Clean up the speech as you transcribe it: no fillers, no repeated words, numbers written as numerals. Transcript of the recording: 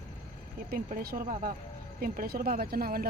हे पिंपळेश्वर बाबा, पिंपळेश्वर बाबाच्या नावाने.